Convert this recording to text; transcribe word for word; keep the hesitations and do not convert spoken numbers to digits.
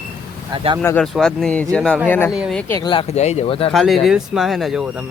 આ જામનગર સ્વાદની ચેનલ છે ને. ખાલી હવે એક એક લાખ જાય છે, વધારે ખાલી રીલ્સમાં હે ને, જોવો તમે.